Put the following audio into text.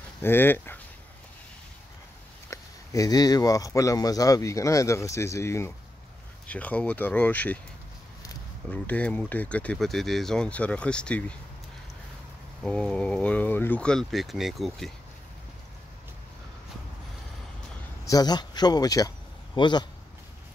دې یوه خپله مزه وي که نه دغسې ځایونو چې ښه ورته راشي، روټۍ موټۍ کتې پتې دې ځان سره اخیستې وي او لوکل پیکنیک وکړي. ځه ځه شو بچیا وځه.